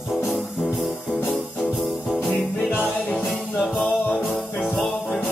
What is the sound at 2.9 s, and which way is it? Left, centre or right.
Music, left.